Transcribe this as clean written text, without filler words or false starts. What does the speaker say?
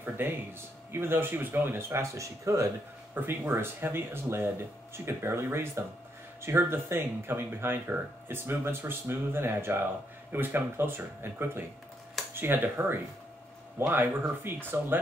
For days. Even though she was going as fast as she could, her feet were as heavy as lead. She could barely raise them. She heard the thing coming behind her. Its movements were smooth and agile. It was coming closer and quickly. She had to hurry. Why were her feet so leaden?